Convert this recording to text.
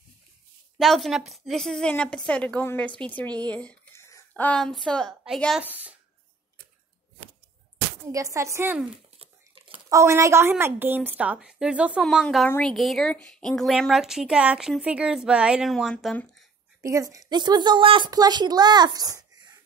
That was this is an episode of Golden Bear Speeds 3. So I guess that's him. Oh, and I got him at GameStop. There's also Montgomery Gator and Glamrock Chica action figures, but I didn't want them because this was the last plushie left.